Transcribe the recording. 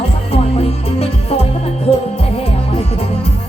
สักหน่อยวันนี้ติดซอยก็มันเคินแต่แห่มาเลย